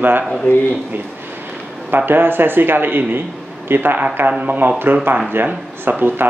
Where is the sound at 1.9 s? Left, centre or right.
Right.